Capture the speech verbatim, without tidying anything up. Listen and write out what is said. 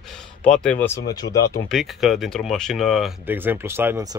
Poate vă sună ciudat un pic că dintr-o mașină, de exemplu Silencer.